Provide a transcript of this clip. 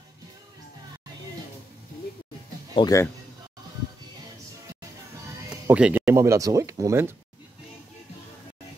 Okay. Okay, gehen wir wieder zurück. Moment.